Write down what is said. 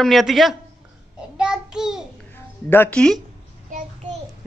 नहीं आती क्या? डकी। डकी?